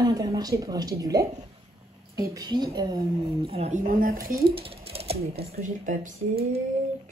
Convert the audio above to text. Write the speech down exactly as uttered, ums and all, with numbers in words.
À l'Intermarché pour acheter du lait. Et puis, euh, alors il m'en a pris, attendez, parce que j'ai le papier.